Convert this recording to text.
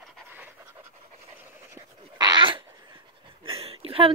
You have